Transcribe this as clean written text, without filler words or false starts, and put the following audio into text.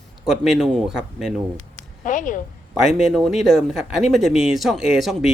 กดเมนูครับเมนู Menu. ไปเมนูนี่เดิมนะครับ อันนี้มันจะมีช่อง A ช่อง B.